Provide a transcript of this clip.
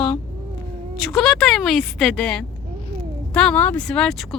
Çikolatayı mı istedin? Tamam abisi, ver çikolatayı.